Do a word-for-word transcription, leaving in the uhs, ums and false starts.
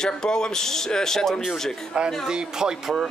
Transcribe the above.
Are poems uh, set on music. And the piper.